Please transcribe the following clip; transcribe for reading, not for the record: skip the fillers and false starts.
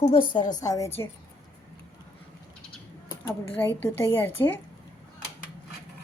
ખૂબ જ સરસ આવે છે. આપણું રાયતું તૈયાર છે.